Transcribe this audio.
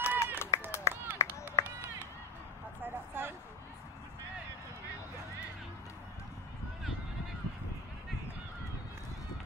Outside, outside.